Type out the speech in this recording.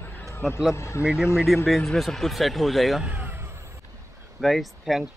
मतलब medium medium range में सब कुछ सेट हो जाएगा। Guys thanks.